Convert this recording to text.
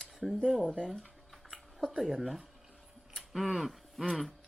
순대 오뎅 호떡이었나?